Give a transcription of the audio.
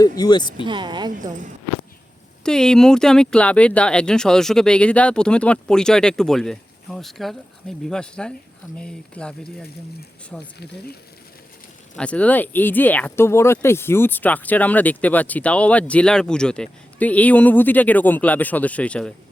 USP. হ্যাঁ, একদম। তো এই মুহূর্তে আমি ক্লাবের একজন সদস্যকে পেয়ে গেছি। দাদা, প্রথমে তোমার পরিচয়টা একটু বলবে। নমস্কার, আমি বিভাস রায়, আমি ক্লাবেরই একজন সহ সেক্রেটারি। আচ্ছা দাদা, এই যে এত বড় একটা হিউজ স্ট্রাকচার আমরা দেখতে পাচ্ছি, তাও আবার জেলার পুজোতে, তো এই অনুভূতিটা কীরকম ক্লাবের সদস্য হিসাবে?